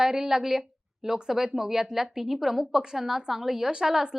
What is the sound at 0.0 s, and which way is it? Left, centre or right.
A woman's voice, centre.